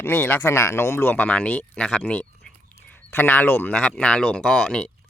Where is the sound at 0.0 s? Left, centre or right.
Left.